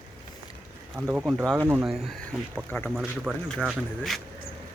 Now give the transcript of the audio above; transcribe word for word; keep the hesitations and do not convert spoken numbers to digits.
அந்த பக்கம் ட்ராகன் ஒன்று காட்ட மறந்துட்டு பாருங்கள், ட்ராகன் இது.